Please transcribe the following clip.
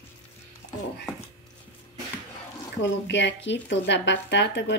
Ó. Coloquei aqui toda a batata, agora